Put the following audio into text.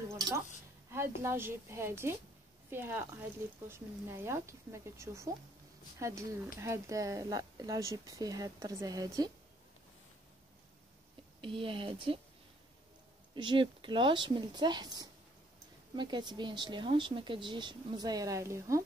الورده. هاد la jupe هادي فيها هاد les poches من هنايا كيف ما كتشوفوا. هاد la jupe فيها الطرزه هادي، هي هادي jupe cloche من التحت، ما كتبينش ليهمش، ما كتجيش مزيره عليهم.